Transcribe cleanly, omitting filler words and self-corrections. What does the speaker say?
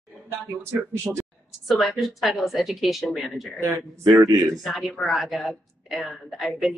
Nadia, what's your official title? So my official title is Education Manager. There it is. Nadia Moraga, and I've been